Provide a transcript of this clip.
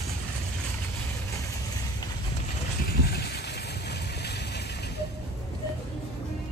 (no speech)